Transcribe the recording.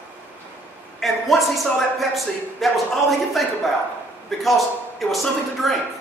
And once he saw that Pepsi, that was all he could think about, because it was something to drink.